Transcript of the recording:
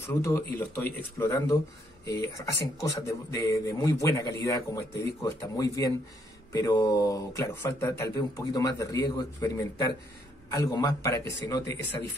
Fruto y lo estoy explotando. Hacen cosas de muy buena calidad, como este disco está muy bien, pero claro, falta tal vez un poquito más de riesgo, experimentar algo más para que se note esa diferencia.